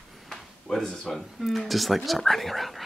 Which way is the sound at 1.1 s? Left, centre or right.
Centre.